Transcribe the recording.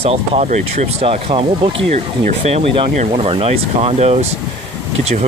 southpadretrips.com. We'll book you and your family down here in one of our nice condos. Get you hooked.